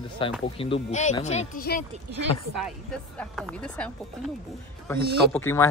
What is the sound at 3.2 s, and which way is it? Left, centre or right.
Speech, centre.